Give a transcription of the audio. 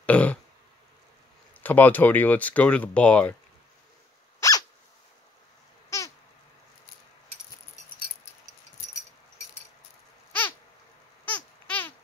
Ugh. Come on, Tony, let's go to the bar.